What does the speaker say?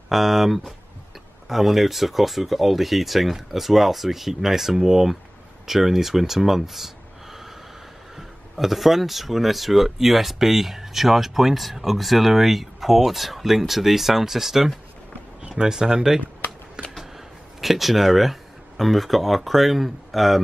And we'll notice, of course, we've got Alde heating as well, so we keep nice and warm during these winter months. At the front, we'll notice we've got USB charge point, auxiliary port linked to the sound system. Nice and handy. Kitchen area, and we've got our chrome